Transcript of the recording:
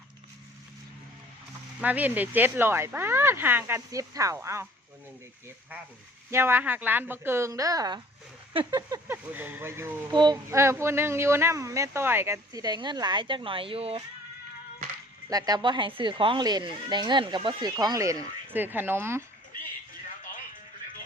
มาวินได้700บาทห่างกัน10เท่าเอา คนหนึ่งได้7,000 อย่าว่าหักล้านบ่เกิงเด้อ ผู้หนึ่งว่าอยู่ ผู้หนึ่งอยู่นำแม่ต้อยก็สิได้เงินหลายจักหน่อยอยู่ แล้วก็บ่ให้ซื้อของเล่นได้เงินก็บ่ซื้อของเล่นซื้อขนม